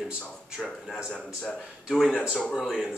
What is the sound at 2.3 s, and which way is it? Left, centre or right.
Speech, centre.